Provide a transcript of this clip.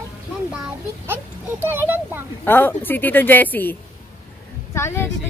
Ng daddy. Ay, ito ganda. Oh, si Tito Jesse. Sali, Tito.